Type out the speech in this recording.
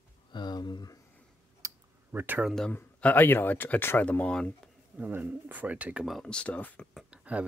Return them. I try them on and then before I take them out and stuff. I have